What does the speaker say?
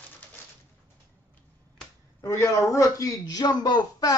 And we got a rookie jumbo